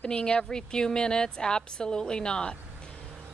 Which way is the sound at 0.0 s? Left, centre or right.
Centre.